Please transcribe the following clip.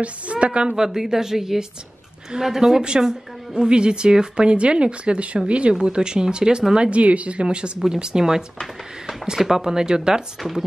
Стакан воды даже есть. Надо ну, в общем, увидите в понедельник, в следующем видео, будет очень интересно. Надеюсь, если мы сейчас будем снимать. Если папа найдет дартс, то будем.